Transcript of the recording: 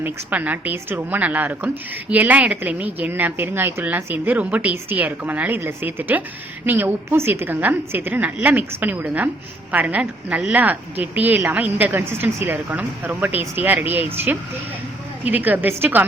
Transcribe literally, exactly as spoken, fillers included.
Mix பண்ணால் taste ரொம்ப நல்லாயிருக்கும். எல்லா இடத்துலையுமே எண்ணெய், பெருங்காயத்தூள்லாம் சேர்ந்து ரொம்ப டேஸ்டியாக இருக்கும். அதனால் இதில் சேர்த்துட்டு நீங்கள் உப்பும் சேர்த்துக்கோங்க. சேர்த்துட்டு நல்லா மிக்ஸ் பண்ணி விடுங்க. பாருங்கள், நல்லா கெட்டியே இல்லாமல் இந்த கன்சிஸ்டன்சியில் இருக்கணும். ரொம்ப டேஸ்டியாக ரெடி ஆயிடுச்சு. இதுக்கு பெஸ்ட்டு.